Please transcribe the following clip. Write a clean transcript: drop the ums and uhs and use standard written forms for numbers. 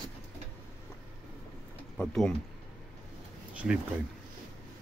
Потом шлифкой.